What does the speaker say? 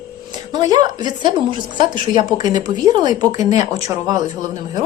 Ну, а я від себе можу сказати, що я поки не повірила і поки не очарувалась головним героєм.